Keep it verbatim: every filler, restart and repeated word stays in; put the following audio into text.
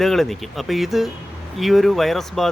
ഇലകൾ നിൽക്കും. അപ്പോൾ ഇത് ഈ ഒരു വൈറസ് ബാധ.